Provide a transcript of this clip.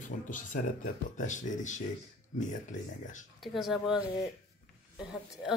Fontos a szeretet, a testvériség, miért lényeges? Igazából azért, hát.